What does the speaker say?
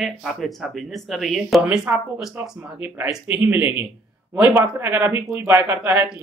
काफी अच्छा बिजनेस कर रही है, तो हमेशा आपको स्टॉक्स महंगे प्राइस पे ही मिलेंगे। वही बात करें अगर अभी कोई बाय करता है तो।